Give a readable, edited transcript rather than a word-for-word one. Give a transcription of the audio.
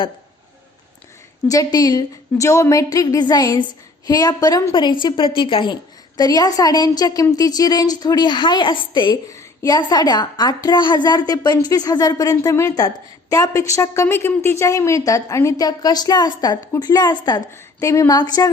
जटिल geometric designs हे या परंपरेचे प्रतीक आहे. तर या साड्यांच्या किमतीची रेंज थोडी हाय असते. या साड्या 18,000 ते 25,000पर्यंत मिळतात. त्यापेक्षा कमी किमतीच्याही मिळतात आणि त्या कसल्या असतात, कुठल्या असतात ते मी मागच्या.